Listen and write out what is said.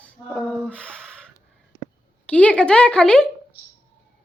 কি এঁকেছে খালি?